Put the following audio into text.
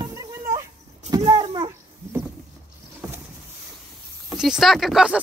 Quell'arma. Si stacca cosa?